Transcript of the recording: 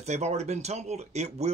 If they've already been tumbled, it will.